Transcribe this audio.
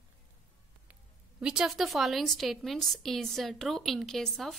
Which of the following statements is true in case of